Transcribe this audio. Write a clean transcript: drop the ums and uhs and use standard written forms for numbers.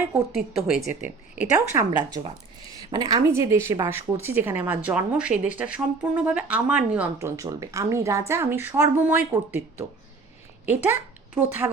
কর্তৃত্ব হয়ে যেতেন। এটাও সাম্রাজ্যবাদ। মানে আমি যে দেশে বাস করছি, যেখানে আমার জন্ম, সেই দেশটা সম্পূর্ণভাবে আমার নিয়ন্ত্রণ চলবে, আমি রাজা, আমি সর্বময় কর্তৃত্ব। এটা প্রথা।